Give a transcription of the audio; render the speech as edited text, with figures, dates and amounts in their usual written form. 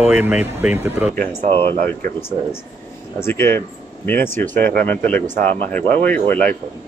Huawei Mate 20 Pro, que ha estado al lado izquierdo de ustedes. Así que miren si a ustedes realmente les gustaba más el Huawei o el iPhone.